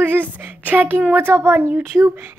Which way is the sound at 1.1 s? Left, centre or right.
Right.